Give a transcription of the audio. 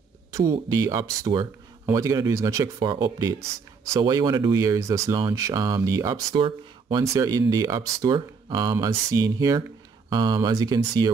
To the App Store, and what you're going to do is going to check for updates. So what you want to do here is just launch the App Store. Once you're in the App Store, as seen here, as you can see here,